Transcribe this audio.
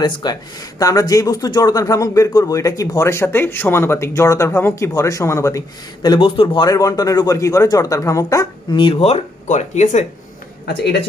Square. তা আমরা যেই বস্তুর জড়তার ভ্রামক বের করবো এটা কি ভরের সাথে সমানুপাতিক, জড়তার ভ্রামক কি ভরের সমানুপাতিক। তাহলে বস্তুর ভরের বন্টনের উপর কি করে জড়তার ভ্রামকটা নির্ভর করে, ঠিক আছে। আচ্ছা, এটা।